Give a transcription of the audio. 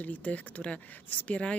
Czyli tych, które wspierają.